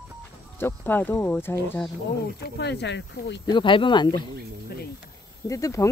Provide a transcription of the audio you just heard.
쪽파도 잘 자라고. 어우, 쪽파 잘 크고 있다. 이거 밟으면 안 돼. 그러니까. 근데 또 병.